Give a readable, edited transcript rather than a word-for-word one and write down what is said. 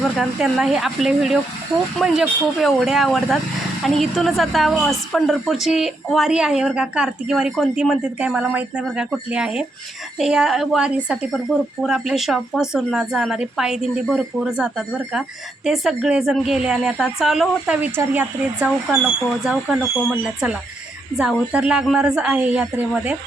बरं का. आणि त्यांना हे आपले व्हिडिओ खूप म्हणजे खूप एवढे आवडतात. आणि इथूनच आता पंढरपूरची वारी आहे बरं का, कार्तिकी वारी कोणती म्हणतात काय मला माहीत नाही बरं का कुठली आहे ते. या वारीसाठी पण भरपूर आपल्या शॉपपासून ना जाणारी पायदिंडी भरपूर जातात बरं का. ते सगळेजण गेले आणि आता चालू होता विचार यात्रेत जाऊ का नको, जाऊ का नको, म्हणलं चला जाऊ तर लागणारच आहे यात्रेमध्ये.